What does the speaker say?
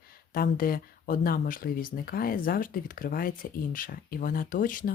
Там, де одна можливість зникає, завжди відкривається інша, і вона точно.